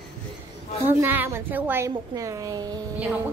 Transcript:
Hôm nay mình sẽ quay một ngày.